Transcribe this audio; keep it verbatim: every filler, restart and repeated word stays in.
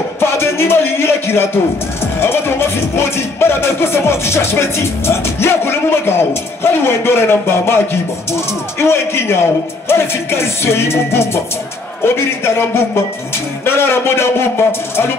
Fa be ni mali ira kirato. Awato mafi modi, mara be ko c'est moi qui cherche petit. Ya kule mu magao, khali wendore namba magima. Iwe kinyao, khali fikari soyi mumbumba. Obirinta nambumba. Nana ramboda mbumba. Alu.